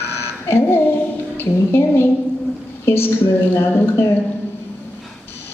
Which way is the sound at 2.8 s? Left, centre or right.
Left.